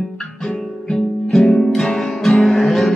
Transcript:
And